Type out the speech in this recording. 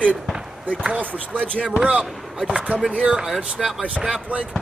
They call for sledgehammer up. I just come in here, I unsnap my snap link.